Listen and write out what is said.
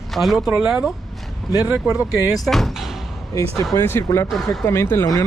Al otro lado, les recuerdo que esta puede circular perfectamente en la Unión.